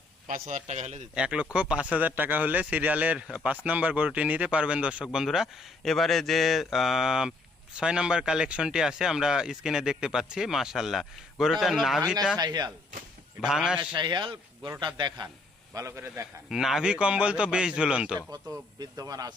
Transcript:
5,000 টাকা হলে দিতে। 1,05,000 টাকা হলে সিরিয়ালের 5 নম্বর গরুটি নিতে পারবেন দর্শক বন্ধুরা। এবারে যে 6 নম্বর কালেকশনটি আছে আমরা স্ক্রিনে দেখতে পাচ্ছি, মাশাল্লাহ গরুটার নাভিটা শাহিওয়াল, ভাঙা শাহিওয়াল। গরুটা দেখান, ভালো করে দেখান। নাভি কম্বল তো বেশ ঝুলন্ত। কত বিদ্যমান আছে।